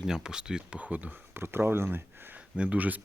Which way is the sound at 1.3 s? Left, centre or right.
Right.